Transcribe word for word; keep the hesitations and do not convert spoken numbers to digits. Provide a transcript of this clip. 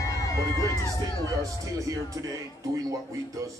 But the greatest thing, we are still here today doing what we does.